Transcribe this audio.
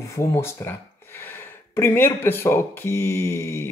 Vou mostrar. Primeiro, pessoal, que